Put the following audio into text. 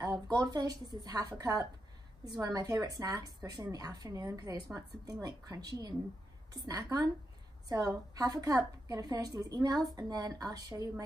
Of Goldfish. This is half a cup. This is one of my favorite snacks, especially in the afternoon, because I just want something like crunchy and to snack on. So half a cup, gonna finish these emails and then I'll show you my